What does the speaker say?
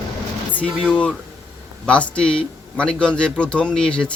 সিবিউর বাসটি মানিকগঞ্জে প্রথম নিয়ে এসেছি।